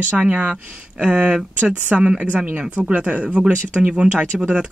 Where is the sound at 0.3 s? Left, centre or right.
Right.